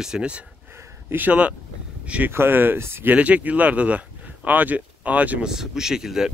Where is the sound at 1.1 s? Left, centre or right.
Right.